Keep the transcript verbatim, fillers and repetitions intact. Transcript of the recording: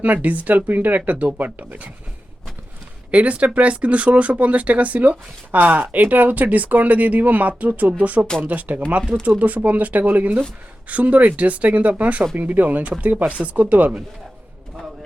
আপনার ডিজিটাল প্রিন্টের একটা দোপাট্টা দেখেন। এই ড্রেসটার প্রাইস কিন্তু ষোলোশো পঞ্চাশ টাকা ছিল, এটা হচ্ছে ডিসকাউন্টে দিয়ে দিব মাত্র চোদ্দোশো পঞ্চাশ টাকা। মাত্র চোদ্দোশো পঞ্চাশ টাকা হলে কিন্তু সুন্দর এই ড্রেসটা কিন্তু আপনারা shopping video online shop থেকে পারচেস করতে পারবেন।